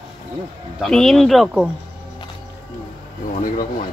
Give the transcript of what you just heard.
তিন রকম। অনেক রকম।